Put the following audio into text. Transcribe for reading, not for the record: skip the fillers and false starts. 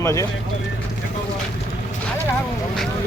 છે.